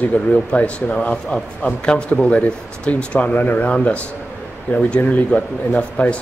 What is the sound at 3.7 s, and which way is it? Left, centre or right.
Speech, left.